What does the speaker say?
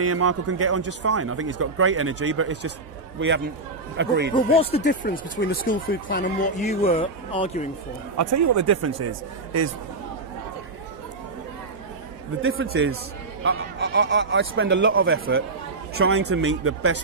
Me and Michael can get on just fine. I think he's got great energy, but it's just we haven't agreed. But what's the difference between the school food plan and what you were arguing for? I'll tell you what the difference is. The difference is I spend a lot of effort trying to meet the best